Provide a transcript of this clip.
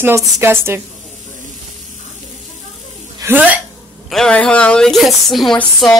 Smells disgusting. Alright, hold on, let me get some more salt.